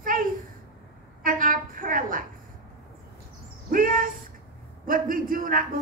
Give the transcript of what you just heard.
Faith and our prayer life. We ask, but we do not believe.